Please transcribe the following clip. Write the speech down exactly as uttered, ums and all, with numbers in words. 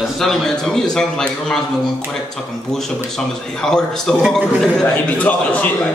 I'm telling you, man, to me it sounds like it reminds me of when Kodak talking bullshit, but the song is hard, still hard. Like, he be talking shit like.